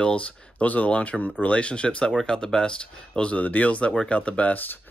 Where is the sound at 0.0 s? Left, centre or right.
Centre.